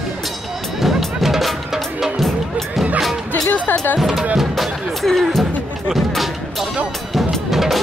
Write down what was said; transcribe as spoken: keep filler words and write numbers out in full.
Jalil, start dancing. Pardon?